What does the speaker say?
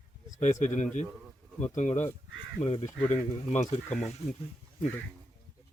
Spice veg నుంచి మొత్తం కూడా మనకి డిస్ట్రిబ్యూటింగ్ హనుమాన్ స్వీట్ ఖమ్మం నుంచి ఉంటుంది.